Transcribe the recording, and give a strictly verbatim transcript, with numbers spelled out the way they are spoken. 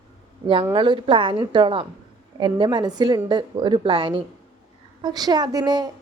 ഞങ്ങളൊരു പ്ലാൻ ഇട്ടോളാം, എന്റെ മനസ്സിലുണ്ട് ഒരു പ്ലാനിങ്, പക്ഷെ അതിനെ.